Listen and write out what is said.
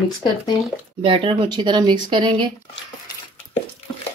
Mix करते हैं, batter को अच्छी तरह मिक्स करेंगे।